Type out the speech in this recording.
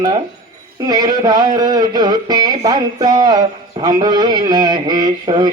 निर्धार ज्योतिबांचा थांबवीन हे.